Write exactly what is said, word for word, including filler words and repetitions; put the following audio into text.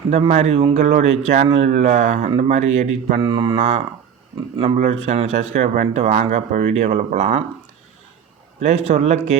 இந்த மாதிரி உங்களுடைய சேனலில் இந்த மாதிரி எடிட் பண்ணணும்னா நம்மளோட சேனல் சப்ஸ்கிரைப் பண்ணிட்டு வாங்க. இப்போ வீடியோக்குள்ளே போகலாம். ப்ளே ஸ்டோரில் கே.